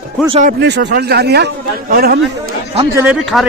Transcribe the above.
खुश है अपनी ससुराल जा रही है और हम जलेबी खा रहे।